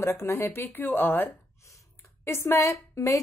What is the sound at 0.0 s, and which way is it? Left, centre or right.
A woman's voice, left.